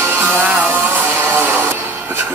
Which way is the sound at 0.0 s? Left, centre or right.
Right.